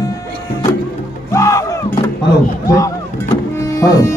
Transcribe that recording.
Hello, check. Hello.